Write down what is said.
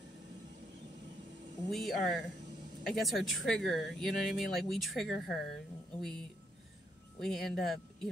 We are, I guess, her trigger, you know what I mean? Like, we trigger her. We end up, you